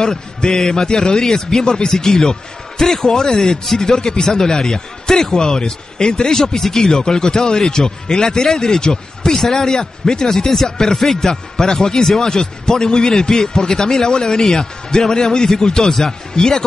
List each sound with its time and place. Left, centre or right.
0.0 s speech: centre